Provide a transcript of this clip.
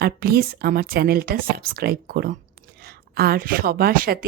আর please আমার চ্যানেলটা subscribe করো। আর সবার সাথে।